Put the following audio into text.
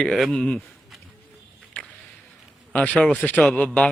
সর্বশ্রেষ্ঠ।